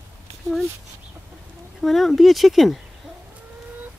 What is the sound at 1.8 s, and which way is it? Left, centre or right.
Speech, centre.